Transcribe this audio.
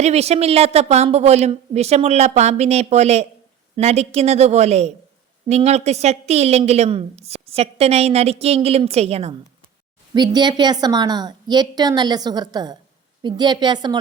ഒരു വിഷമില്ലാത്ത പാമ്പ് പോലും വിഷമുള്ള പാമ്പിനെ പോലെ നടിക്കുന്നത് പോലെ നിങ്ങൾക്ക് ശക്തിയില്ലെങ്കിലും ശക്തനായി നടിക്കുകയെങ്കിലും ചെയ്യണം. വിദ്യാഭ്യാസമാണ് ഏറ്റവും നല്ല സുഹൃത്ത്. വിദ്യാഭ്യാസമുള്ള.